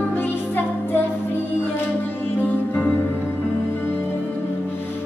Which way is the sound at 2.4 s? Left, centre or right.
Left.